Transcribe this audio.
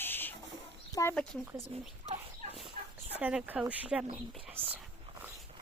Gel bakayım kızım. Gel. Sana kavuşacağım ben biraz.